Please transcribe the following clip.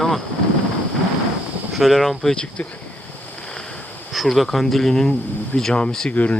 Ama şöyle rampaya çıktık. Şurada Kandilli'nin bir Camisi görünüyor.